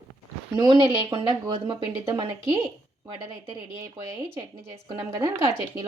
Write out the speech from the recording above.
నూనె లేకుండా గోధుమ పిండితో మనకి వడలు అయితే రెడీ అయిపోయాయి. చట్నీ చేసుకున్నాం కదా, ఇంకా ఆ చట్నీలో.